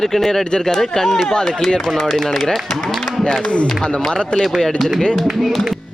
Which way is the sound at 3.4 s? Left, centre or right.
Left.